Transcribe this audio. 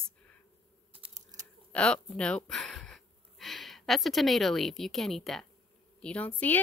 Oh, nope. That's a tomato leaf. You can't eat that. You don't see it?